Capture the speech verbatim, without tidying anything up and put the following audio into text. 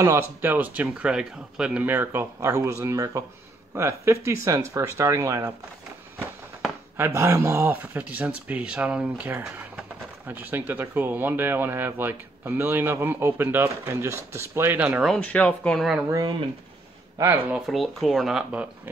No, that was Jim Craig, who played in the Miracle, or who was in the Miracle. Look at that, fifty cents for a starting lineup. I'd buy them all for fifty cents a piece. I don't even care. I just think that they're cool. One day I want to have like a million of them opened up and just displayed on their own shelf going around a room. And I don't know if it'll look cool or not, but.